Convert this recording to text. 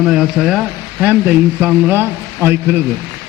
Anayasaya hem de insanlığa aykırıdır.